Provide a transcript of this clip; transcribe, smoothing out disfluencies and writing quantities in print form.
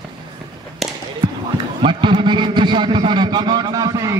മറ്റൊരു മികച്ച ഷോട്ട് കൂടെ. Come on Nashik.